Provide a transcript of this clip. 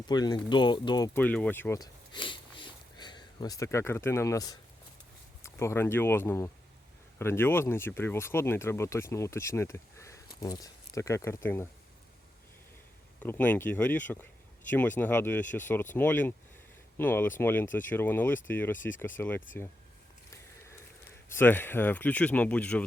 Опильник доопилювач. От. Ось така картина в нас по грандіозному. Грандіозний чи превосходний, треба точно уточнити. От така картина. Крупненький горішок. Чимось нагадує ще сорт Смолін. Ну, але Смолін — це червонолистий і російська селекція. Все, включусь, мабуть, вже в